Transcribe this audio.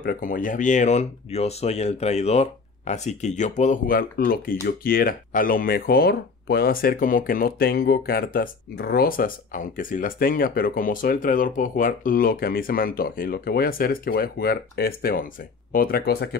Pero como ya vieron, yo soy el traidor. Así que yo puedo jugar lo que yo quiera. A lo mejor puedo hacer como que no tengo cartas rosas, aunque sí las tenga, pero como soy el traidor puedo jugar lo que a mí se me antoje. Y lo que voy a hacer es que voy a jugar este 11. Otra cosa que